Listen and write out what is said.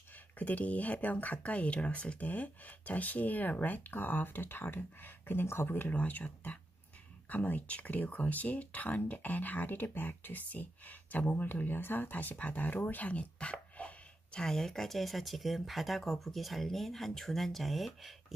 그들이 해변 가까이 이르렀을 때, 자, he let go of the turtle. 그는 거북이를 놓아주었다. Comma which, 그리고 그것이 turned and headed back to sea. 자, 몸을 돌려서 다시 바다로 향했다. 자, 여기까지 해서 지금 바다 거북이 살린 한 조난자의.